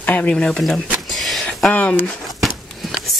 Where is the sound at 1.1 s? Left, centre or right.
Centre.